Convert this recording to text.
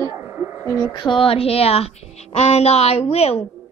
And record here, and I will.